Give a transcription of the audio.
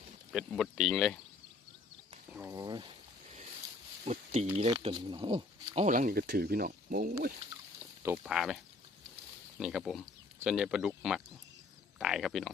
เบ็ดบดติงเลย โอ้ย บดตีเลยตัวนี้พี่น้อง โอ้ เอ้า หลังนี้ก็ถืกพี่น้อง โอ้ย ตัวปลาไหม นี่ครับผม ส่วนใหญ่ปลาดุกมักตายครับพี่น้อง